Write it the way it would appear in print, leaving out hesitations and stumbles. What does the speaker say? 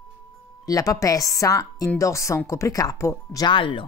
La papessa indossa un copricapo giallo.